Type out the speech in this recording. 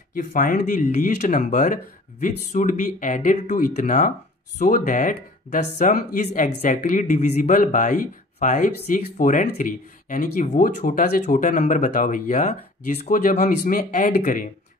कि find the least number which should be added to इतना so that the sum is exactly divisible by 5, 6, 4 and 3। यानी कि वो छोटा से छोटा नंबर बताओ भैया जिसको जब हम इसमें ऐड करें।